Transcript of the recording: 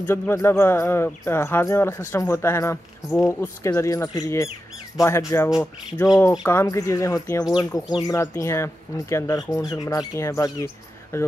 जो भी मतलब हाजमे वाला सिस्टम होता है ना, वो उसके ज़रिए ना फिर ये बाहर जो है वो जो काम की चीज़ें होती हैं वो उनको खून बनाती हैं, उनके अंदर खून शून बनाती हैं। बाकी जो।